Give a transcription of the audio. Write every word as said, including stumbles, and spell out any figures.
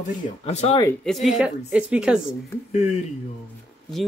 Video. I'm sorry. It's because it's because video. You.